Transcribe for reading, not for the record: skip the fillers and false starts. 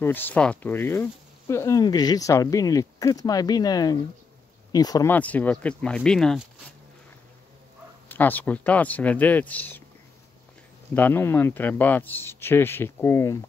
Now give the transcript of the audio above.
Sfaturi. Îngrijiți albinele cât mai bine, informați-vă cât mai bine, ascultați, vedeți, dar nu mă întrebați ce și cum.